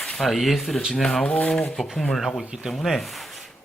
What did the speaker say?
다 AS를 진행하고 도품을 하고 있기 때문에.